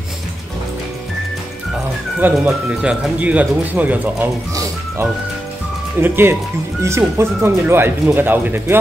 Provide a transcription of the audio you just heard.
아, 코가 너무 막히네. 제가 감기가 너무 심하게 와서 아우 아우. 이렇게 25% 확률로 알비노가 나오게 되고요.